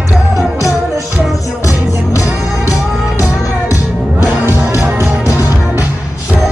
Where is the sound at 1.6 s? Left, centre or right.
Left.